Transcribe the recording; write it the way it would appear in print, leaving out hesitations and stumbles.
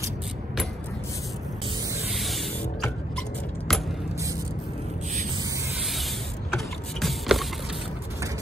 (no speech)